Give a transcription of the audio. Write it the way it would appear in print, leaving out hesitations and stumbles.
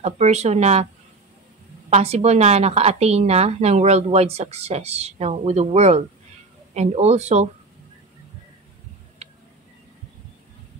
A person na possible na naka-attain na ng worldwide success, no, with the world. And also,